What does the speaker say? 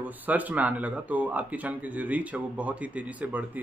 वो सर्च में आने लगा, तो आपकी चैनल की जो रीच है वो बहुत ही तेज़ी से बढ़ती है।